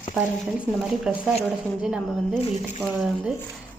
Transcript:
பாருங்கள் ஃப்ரெண்ட்ஸ், இந்த மாதிரி ஃப்ரெஷ்ஷாக அறுவடை செஞ்சு நம்ம வந்து வீட்டுக்கு வந்து.